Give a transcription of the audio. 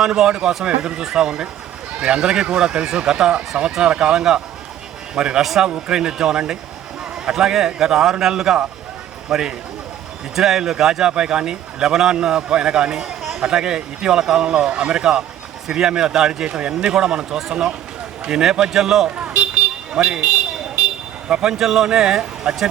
మహానుభావుడి కోసమే ఎదురు చూస్తూ ఉంది. మీ అందరికీ కూడా తెలుసు, గత సంవత్సరాల కాలంగా మరి రష్యా ఉక్రెయిన్ యుద్ధం అనండి, అట్లాగే గత 6 నెలలుగా మరి ఇజ్రాయెల్ గాజాపై కానీ, లెబనాన్ పైన కానీ, అట్లాగే ఇటీవల కాలంలో అమెరికా సిరియా మీద దాడి చేయడం ఇవన్నీ కూడా మనం చూస్తున్నాం. ఈ నేపథ్యంలో మరి ప్రపంచంలోనే అత్యధిక